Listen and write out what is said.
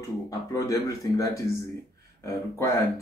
To upload everything that is required.